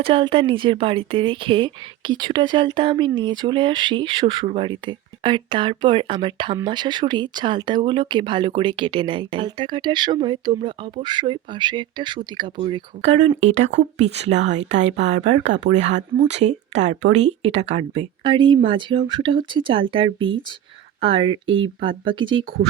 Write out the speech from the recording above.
চালতা নিজের বাড়িতে রেখে কিছুটা চালতা আমি নিয়ে চলে আসি শ্বশুর বাড়িতে। আর তারপর আমার ঠাম্মা শাশুড়ি চালতাগুলোকে ভালো করে কেটে নেয়। চালতা কাটার সময় তোমরা অবশ্যই পাশে একটা সুতি কাপড় রেখো, কারণ এটা খুব পিছলা হয়, তাই বারবার কাপড়ে হাত মুছে তারপরেই এটা কাটবে। আর এই মাঝের অংশটা হচ্ছে চালতার বীজ, আর এই বাদবাকি যেই খোসা।